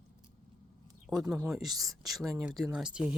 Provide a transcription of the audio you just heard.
Одного із членів династії.